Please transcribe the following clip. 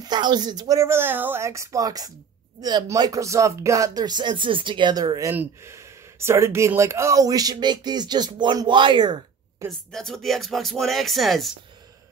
Thousands, whatever the hell Xbox, Microsoft got their senses together and started being like, oh, we should make these just one wire, because that's what the Xbox One X has.